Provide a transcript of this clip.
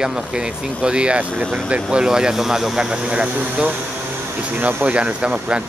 Que en 5 días el Defensor del Pueblo haya tomado cartas en el asunto y si no, pues ya nos estamos plantando.